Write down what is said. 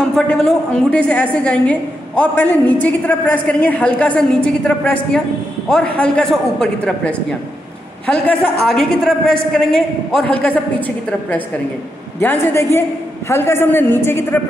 Comfortable हो, अंगूठे से ऐसे जाएंगे और पहले नीचे की तरफ प्रेस करेंगे, हल्का सा नीचे की तरफ प्रेस किया और हल्का सा ऊपर की तरफ प्रेस किया, हल्का सा आगे की तरफ प्रेस करेंगे और हल्का सा पीछे की तरफ प्रेस करेंगे। ध्यान से देखिए, हल्का सा हमने नीचे की तरफ।